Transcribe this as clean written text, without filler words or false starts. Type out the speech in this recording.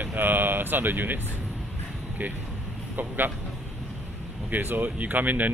Some of the units. Okay, Khop Khun Krap. Okay, so you come in, then